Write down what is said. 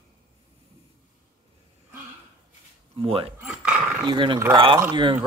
What? You're gonna growl? You're gonna